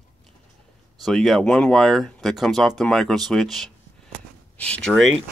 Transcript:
So you got one wire that comes off the microswitch straight.